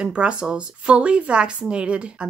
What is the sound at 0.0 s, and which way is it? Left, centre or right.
A woman's voice, right.